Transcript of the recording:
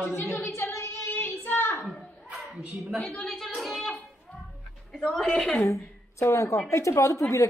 ꯆꯦ ꯗꯣꯂꯤ ꯆꯠꯂꯒꯦ, ꯏꯆꯥ꯫ ꯅꯨꯡꯁꯤꯕꯅ꯫ ꯆꯦ ꯗꯣꯂꯤ ꯆꯠꯂꯒꯦ꯫ ꯆꯠꯂꯣ ꯀꯣ꯫ ꯑꯩ ꯆꯝꯄ꯭ꯔꯥꯗꯣ ꯄꯨꯕꯤꯔꯛꯀꯦ꯫